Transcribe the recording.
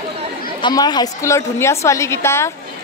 আমাৰ হাইস্কুলৰ ধুনীয়া ছোৱালীকেইটা।